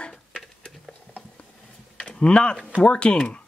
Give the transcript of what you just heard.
Not working.